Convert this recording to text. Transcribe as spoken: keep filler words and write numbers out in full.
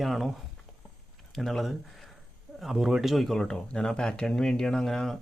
ആണോ എന്നുള്ളത് അപൂർവമായിട്ട് ചോദിക്കുള്ളൂ കേട്ടോ. ഞാൻ ആ പാറ്റേണിന് വേണ്ടിയാണ് അങ്ങനെ.